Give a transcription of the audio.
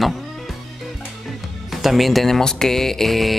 ¿No? También tenemos que